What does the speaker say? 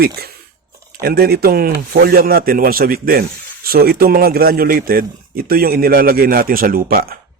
Week. And then itong foliar natin, once a week din. So itong mga granulated, ito yung inilalagay natin sa lupa.